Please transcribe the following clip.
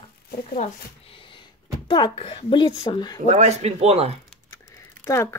Прекрасно. Так, блицем. Давай спинпона. Так.